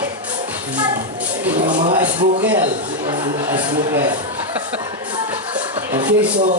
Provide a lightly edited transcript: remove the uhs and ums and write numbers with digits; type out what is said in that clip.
Yung mga icebreaker. Yung mga icebreaker. Okay, so